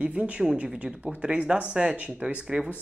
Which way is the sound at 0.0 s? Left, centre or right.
Right.